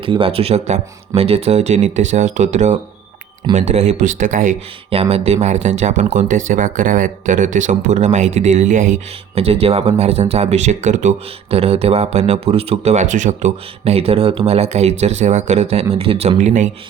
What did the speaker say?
देखील वाचू शकता. म्हणजेच जे नित्यसेवा स्तोत्र मंत्र हे पुस्तक आहे, यामध्ये महाराजांच्या आपण कोणत्या सेवा कराव्यात तर ते संपूर्ण माहिती दिलेली आहे. म्हणजे जेव्हा आपण महाराजांचा अभिषेक करतो तर तेव्हा आपण पुरुष सूक्त वाचू शकतो. नाहीतर तुम्हाला काहीच जर सेवा करत नाही म्हणजे जमली नाही.